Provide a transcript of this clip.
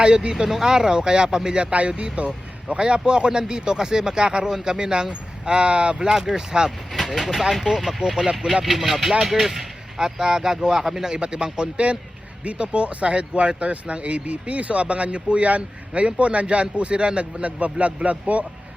Tayo dito nung araw, kaya pamilya tayo dito. O kaya po ako nandito kasi magkakaroon kami ng Vloggers Hub. Okay, kung saan po magko-collab-collab yung mga vloggers at gagawa kami ng iba't ibang content dito po sa headquarters ng ABP. So abangan nyo po yan. Ngayon po nandyan po sila nagba-vlog-vlog po.